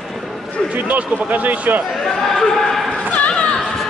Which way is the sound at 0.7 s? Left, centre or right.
Right.